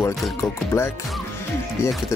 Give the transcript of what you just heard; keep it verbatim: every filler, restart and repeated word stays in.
Igual que el Coco Black. Y aquí.